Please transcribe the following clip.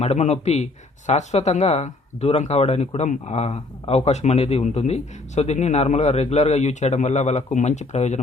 మడమ నొప్పి శాశ్వతంగా దూరం కావడానికి కూడా అవకాశం అనేది ఉంటుంది. సో దీన్ని నార్మల్గా రెగ్యులర్గా యూజ్ చేయడం వల్ల వాళ్ళకు మంచి ప్రయోజనం.